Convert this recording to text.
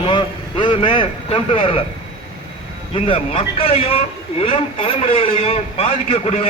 எதுவுமே கொண்டு வரல. இந்த மக்களையும் இளம் தலைமுறைகளையும் பாதிக்கக்கூடிய.